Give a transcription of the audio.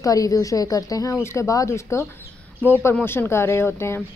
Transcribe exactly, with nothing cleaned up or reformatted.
का review share करते हैं, उसके बाद उसका वो प्रमोशन कर रहे होते हैं।